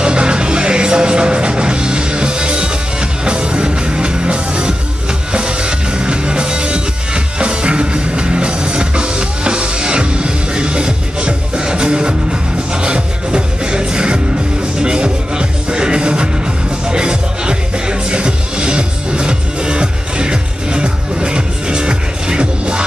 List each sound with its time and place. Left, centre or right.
0.0 s music: right